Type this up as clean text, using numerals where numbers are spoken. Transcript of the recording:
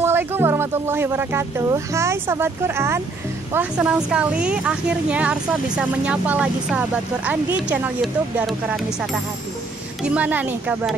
Assalamualaikum warahmatullahi wabarakatuh. Hai sahabat Quran. Wah, senang sekali akhirnya Arsa bisa menyapa lagi sahabat Quran di channel YouTube Daarul Quran Wisata Hati. Gimana nih kabar?